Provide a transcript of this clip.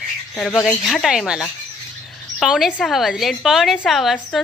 तर बघा, ह्या टायमाला 5:45 वाजले आणि 5:45 वाजता.